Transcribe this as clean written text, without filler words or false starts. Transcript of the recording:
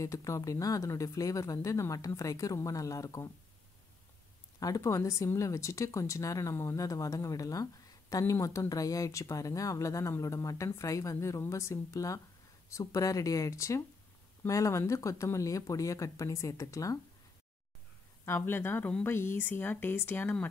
சேர்த்துக்கிட்டோம் அப்படின்னா அதனுடைய ஃப்ளேவர் வந்து இந்த மட்டன் ஃப்ரைக்கு ரொம்ப நல்லாயிருக்கும். அடுப்பை வந்து சிம்மில் வச்சுட்டு கொஞ்ச நேரம் நம்ம வந்து அதை வதங்க விடலாம். தண்ணி மொத்தம் ட்ரை ஆகிடுச்சு பாருங்கள். அவ்வளோதான், நம்மளோட மட்டன் ஃப்ரை வந்து ரொம்ப சிம்பிளாக சூப்பராக ரெடி ஆகிடுச்சு. மேலே வந்து கொத்தமல்லியை பொடியாக கட் பண்ணி சேர்த்துக்கலாம். அவ்வளோதான், ரொம்ப ஈஸியாக டேஸ்டியான.